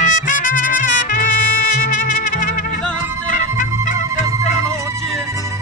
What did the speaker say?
Olvidarte desde la noche.